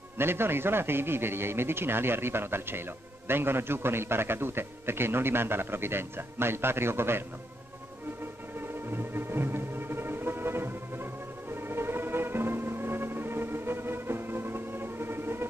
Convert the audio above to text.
Nelle zone isolate i viveri e i medicinali arrivano dal cielo. Vengono giù con il paracadute perché non li manda la provvidenza, ma il patrio governo.